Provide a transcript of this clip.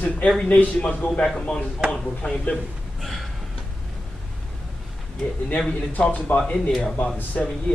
Says every nation must go back among its own and proclaim liberty. Yeah, and it talks about in there about the 7 years.